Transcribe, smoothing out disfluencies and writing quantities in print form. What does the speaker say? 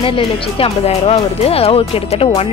12,50,000 ரூபா வருது. அதாவது கிட்டத்தட்ட 1.